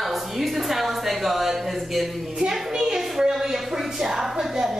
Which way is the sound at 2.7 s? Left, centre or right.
Centre.